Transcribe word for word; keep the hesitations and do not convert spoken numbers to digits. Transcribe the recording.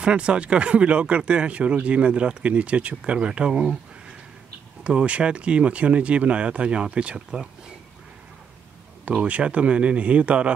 Friends, आज का vlog करते हैं शुरू। जी मैं दरख्त के नीचे छुप कर बैठा हूँ। तो शहद की मक्खियों ने जी बनाया था यहाँ पे छत्ता, तो शहद तो मैंने नहीं उतारा।